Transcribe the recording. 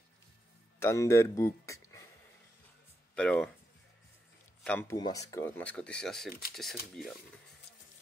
Thunderbook pro Tampu maskot. Maskoty si asi určitě se sbírám.